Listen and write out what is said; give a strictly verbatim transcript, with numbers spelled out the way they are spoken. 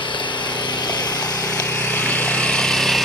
(no speech)